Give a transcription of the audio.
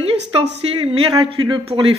Ustensile miraculeux pour les